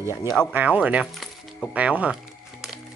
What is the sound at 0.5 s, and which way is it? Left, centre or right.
Speech, right.